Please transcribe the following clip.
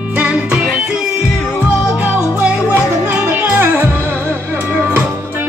Than to see you walk away with another girl.